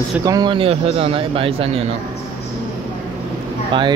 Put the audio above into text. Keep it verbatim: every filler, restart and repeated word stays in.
是公共列车长的一百一十三年哦，白。